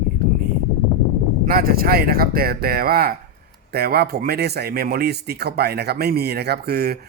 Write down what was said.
ตรงนี้ น่าจะใช่นะครับ แต่ว่าผมไม่ได้ใส่ Memory Stick เข้าไปนะครับ ไม่มีนะครับคือ